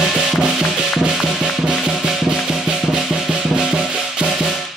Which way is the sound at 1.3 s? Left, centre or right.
Centre.